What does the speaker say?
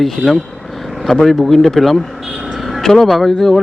ছিলাম, তারপরে এই বুকিংটা পেলাম। চলো বাঘাযতীন ওখানে।